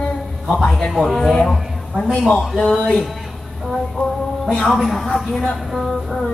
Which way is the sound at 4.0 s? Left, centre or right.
Left.